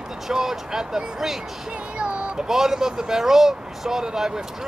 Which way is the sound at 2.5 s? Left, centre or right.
Centre.